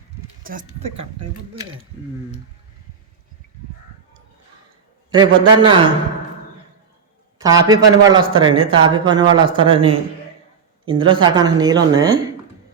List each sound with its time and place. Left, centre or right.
5.1 s a man's voice: centre
7.3 s a man's voice: centre